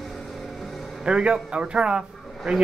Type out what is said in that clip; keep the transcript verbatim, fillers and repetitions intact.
There we go, our turn off right here.